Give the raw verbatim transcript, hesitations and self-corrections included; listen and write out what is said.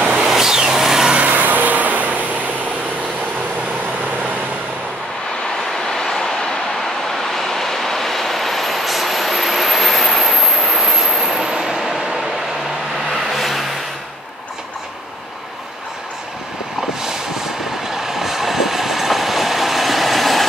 (no speech)